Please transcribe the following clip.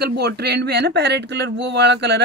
बहुत ट्रेंड में है ना पैरेट कलर, वो वाला कलर है।